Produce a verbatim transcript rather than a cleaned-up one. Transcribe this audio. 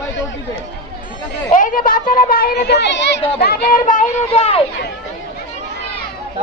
এই যে বাচ্চারা বাইরে যায়, দাগের বাইরে যায়।